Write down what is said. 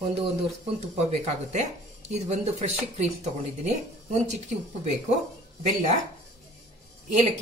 1-1.5 spoon ತುಪ್ಪ ಬೇಕಾಗುತ್ತೆ. ಇದು ಬಂದು ಫ್ರೆಶ್ ಕ್ರೀಮ್ ತಗೊಂಡಿದ್ದೀನಿ. ಒಂದು ಚಿಟಿಕೆ ಉಪ್ಪು ಬೇಕು, ಬೆಲ್ಲ, ಏಲಕ್ಕಿ.